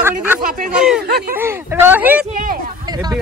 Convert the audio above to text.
Rohit.